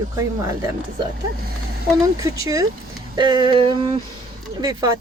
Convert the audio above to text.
Kayınvalidemdi zaten. Onun küçüğü vefat.